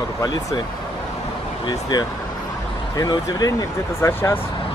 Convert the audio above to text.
Много полиции везде. И на удивление, где-то за час.